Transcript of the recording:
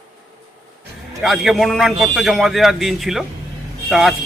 আজকে মনোনয়নপত্র জমা দেওয়ার দিন ছিল, তা আজ।